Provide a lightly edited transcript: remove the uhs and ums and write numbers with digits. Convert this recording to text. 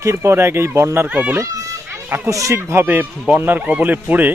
একের পর এক এই বন্যার কবলে, আকস্মিকভাবে বন্যার কবলে পড়ে।